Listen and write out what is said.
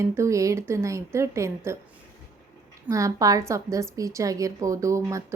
Eighth, ninth, 10th. Parts of the speech ಆಗಿರ್ಬೋದು ಮತ್ತು.